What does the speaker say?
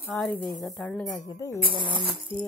ಆರಿದೆ, ಈಗ ತಣ್ಣಗಾಗಿದೆ. ಈಗ ನಾವು ಮಿಕ್ಸಿ.